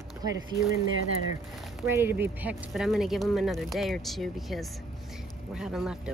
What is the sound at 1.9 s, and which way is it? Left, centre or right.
A woman's voice, centre.